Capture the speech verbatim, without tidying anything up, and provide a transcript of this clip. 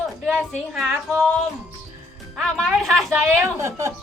เดือนสิงหาคม อ้าวมาไม่ทันใจเอว